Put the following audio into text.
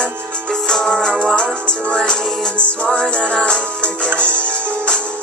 Before I walked away and swore that I'd forget.